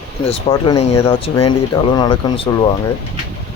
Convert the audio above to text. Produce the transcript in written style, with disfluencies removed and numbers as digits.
இந்த ஸ்பாட்டில் நீங்கள் ஏதாச்சும் வேண்டிக்கிட்டாலும் நடக்கும்னு சொல்லுவாங்க.